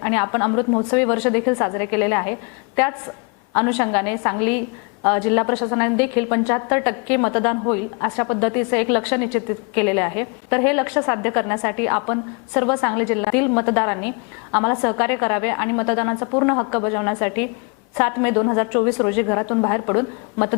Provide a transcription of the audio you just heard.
आणि आपण अमृत महोत्सवी वर्ष देखील साजरे केलेले आहे. त्याच अनुषंगाने सांगली जिल्हा प्रशासनाने देखील 75% मतदान होईल अशा पद्धतीचे एक लक्ष निश्चित केलेले आहे. तर हे लक्ष साध्य करण्यासाठी आपण सर्व सांगली जिल्ह्यातील मतदारांनी आम्हाला सहकार्य करावे आणि मतदानाचा पूर्ण हक्क बजावण्यासाठी 7 मे 2024 रोजी घरातून बाहेर पडून मतदान.